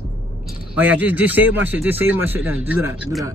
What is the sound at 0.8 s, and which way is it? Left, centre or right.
Speech, centre.